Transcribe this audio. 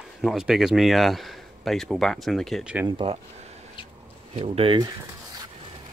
Not as big as me baseball bats in the kitchen, but it'll do.